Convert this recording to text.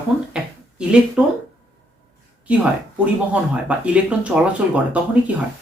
যখন এক ইলেকট্রন কি হয়, পরিবহন হয় বা ইলেকট্রন চলাচল করে, তখনই কি হয়?